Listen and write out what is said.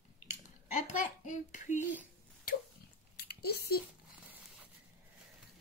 Après, on plie tout ici.